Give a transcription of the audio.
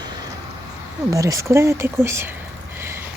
Бересклетик ось.